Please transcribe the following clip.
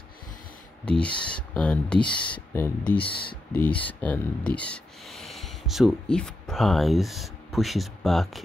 this, and this, and this, this, and this. So if price pushes back